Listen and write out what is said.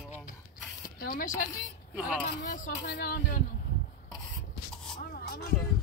تمام شدی؟ آره من سفره بیارم بیارم.